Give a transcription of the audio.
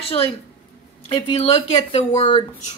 Actually, if you look at the word